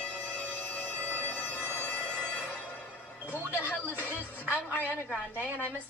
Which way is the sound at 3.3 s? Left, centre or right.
Left.